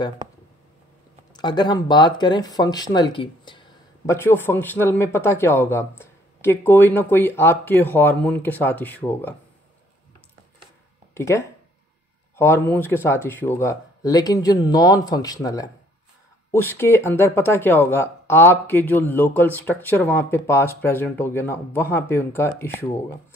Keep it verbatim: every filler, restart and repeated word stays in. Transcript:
अगर हम बात करें फंक्शनल की बच्चों, फंक्शनल में पता क्या होगा कि कोई ना कोई आपके हार्मोन के साथ इशू होगा, ठीक है, हार्मोन्स के साथ इशू होगा। लेकिन जो नॉन फंक्शनल है उसके अंदर पता क्या होगा, आपके जो लोकल स्ट्रक्चर वहाँ पे पास प्रेजेंट हो गया ना, वहाँ पे उनका इशू होगा।